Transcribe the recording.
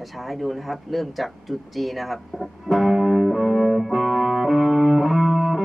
ช้าให้ดูนะครับ เริ่มจากจุด G นะครับ